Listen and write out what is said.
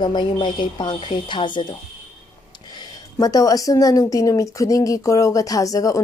ꯃꯌꯨꯝ ꯃꯥꯏꯀꯩ ꯄꯥꯡꯈ꯭ꯔꯦ ꯊꯥꯖꯗꯣ꯫ ꯃꯇꯧ ꯑꯁꯨꯝꯅ ꯅꯨꯡꯇꯤ ꯅꯨꯃꯤꯠ ꯈꯨꯗꯤꯡꯒꯤ ꯀꯣꯔꯧꯒ ꯊꯥꯖꯒ꯫